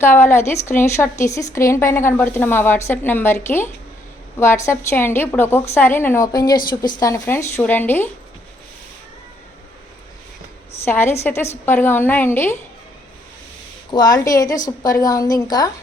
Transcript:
కావాలో అది screen shot తీసి స్క్రీన్ పైన కనబడుతున్న మా వాట్సాప్ నెంబర్కి వాట్సాప్ చేయండి. ఇప్పుడు ఒక్కొక్కసారి నేను ఓపెన్ చేసి చూపిస్తాను ఫ్రెండ్స్, చూడండి. శారీస్ అయితే సూపర్గా ఉన్నాయండి. క్వాలిటీ అయితే సూపర్గా ఉంది. ఇంకా.